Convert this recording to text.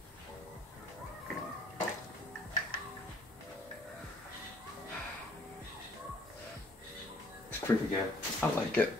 It's pretty good. I like it.